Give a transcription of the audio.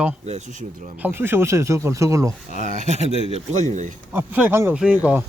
네, 쑤시면 들어갑니다. 한번 쑤셔보세요, 저걸로. 아, 네, 이제 부서집니다. 아, 부산에 관계 없으니까.